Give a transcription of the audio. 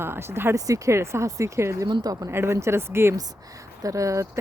असे धाडसी खेळ, साहसी खेळ जे म्हणतो आपण, ॲडव्हेंचरस गेम्स, तर.